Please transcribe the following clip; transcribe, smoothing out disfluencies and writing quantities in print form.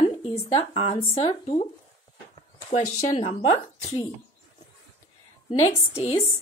Is the answer to question number 3. Next is